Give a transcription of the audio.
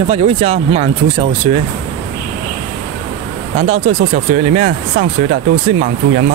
前方有一家满族小学，难道这所小学里面上学的都是满族人吗？